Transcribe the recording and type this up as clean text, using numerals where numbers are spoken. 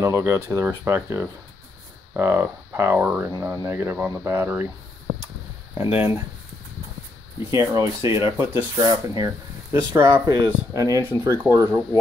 It'll go to the respective power and negative on the battery. And then you can't really see it. I put this strap in here. This strap is 1 3/4 inches.